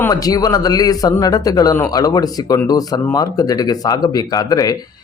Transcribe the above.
ನಮ್ಮ ಜೀವನದಲ್ಲಿ ಸನ್ನಡತೆಗಳನ್ನು ಅಳವಡಿಸಿಕೊಂಡು ಸನ್ಮಾರ್ಗದೆಡೆಗೆ ಸಾಗಬೇಕಾದರೆ.